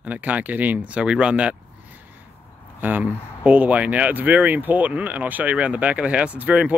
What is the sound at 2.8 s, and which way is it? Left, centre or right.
Speech, right.